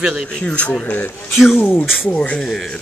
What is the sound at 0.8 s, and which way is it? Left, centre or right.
Speech, left.